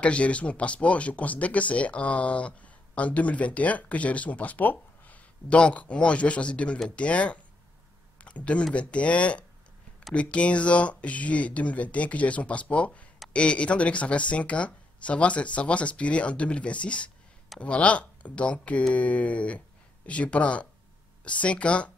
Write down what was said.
J'ai reçu mon passeport. Je considère que c'est en 2021 que j'ai reçu mon passeport. Donc, moi, je vais choisir 2021. 2021, le 15 juillet 2021 que j'ai reçu mon passeport. Et étant donné que ça fait 5 ans, ça va s'expirer en 2026. Voilà. Donc, je prends 5 ans.